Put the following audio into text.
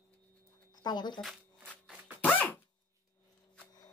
Tutar ягон.